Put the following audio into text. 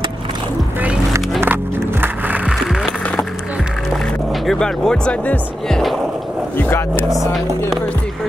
Ready? You're about to boardside this? Yeah. You got this. All right, let's get it. First tee, first.